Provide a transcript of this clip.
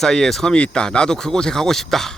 사이에 섬이 있다. 나도 그곳에 가고 싶다.